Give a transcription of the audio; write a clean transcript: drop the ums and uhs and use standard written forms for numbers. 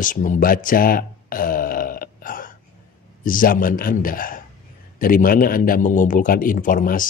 Membaca zaman Anda. Dari mana Anda mengumpulkan informasi.